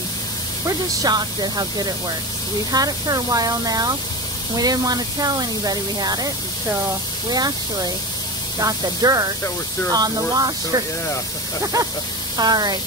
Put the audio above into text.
We're just shocked at how good it works. We've had it for a while now. We didn't want to tell anybody we had it until we actually got the dirt on the washer. Yeah. All right.